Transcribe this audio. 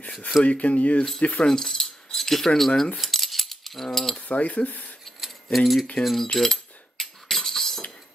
So you can use different lengths, sizes, and you can just